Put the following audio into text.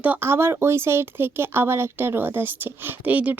তো আবার ওই সাইড থেকে আবার একটা রথ আসছে। তো এই দুটো।